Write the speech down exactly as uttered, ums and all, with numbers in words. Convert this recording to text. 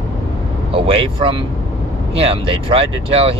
away from him. They tried to tell